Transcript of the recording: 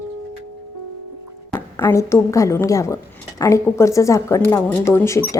आणि तूप घालून घ्यावं आणि कुकरचं झाकण लावून 2 शिट्ट्या.